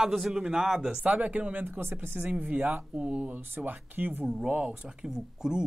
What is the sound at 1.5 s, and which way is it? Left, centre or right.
Speech, right.